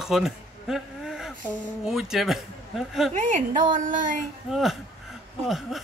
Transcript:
คน โอ้ยเจ็บ ไม่เห็นโดนเลย